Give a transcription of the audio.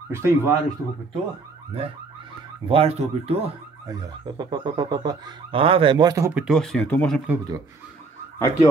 Tem vários interruptor, né? Vários interruptor. Aí, ó. Ah, velho, mostra o interruptor, sim. Eu tô mostrando o interruptor. Aqui, ó.